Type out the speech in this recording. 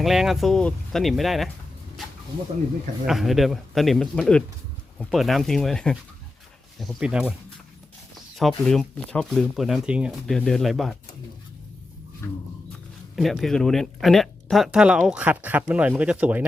แรงอะสู้สนิมไม่ได้นะ ผมว่าสนิมไม่แข็งแรง อ่ะเดี๋ยวเดินมาสนิมมันอึด ผมเปิดน้ำทิ้งไว้ เดี๋ยวผมปิดน้ำก่อนชอบลืมเปิดน้ำทิ้งอ่ะเดินเดินหลายบาท เนี่ยพี่ก็ดูเนี่ยอันเนี้ยถ้าเราเอาขัดขัดมันหน่อยมันก็จะสวยนะ